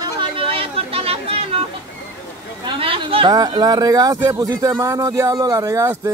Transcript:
Me voy a cortar las manos. La regaste, pusiste mano, diablo, la regaste.